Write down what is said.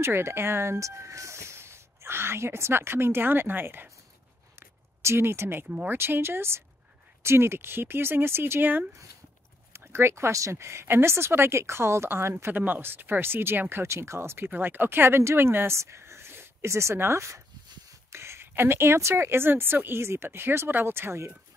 And it's not coming down at night. Do you need to make more changes? Do you need to keep using a CGM? Great question. And this is what I get called on for the most for CGM coaching calls. People are like, okay, I've been doing this. Is this enough? And the answer isn't so easy, but here's what I will tell you.